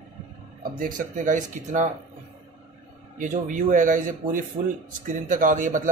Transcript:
अब देख सकते हैं गाइस कितना ये जो व्यू है गाइस ये पूरी फुल स्क्रीन तक आ गई है, मतलब।